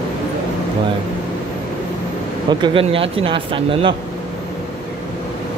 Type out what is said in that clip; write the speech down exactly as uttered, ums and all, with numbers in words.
对，我哥哥你要去哪闪人了？